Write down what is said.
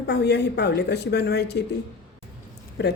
पाहूया ही पावले कशी बनवायची ती.